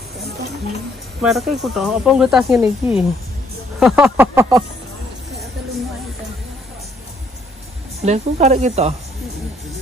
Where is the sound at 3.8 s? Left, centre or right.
Centre.